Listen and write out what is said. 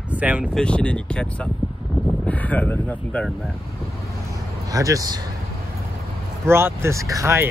Salmon fishing and you catch something. There's nothing better than that. I just brought this kayak.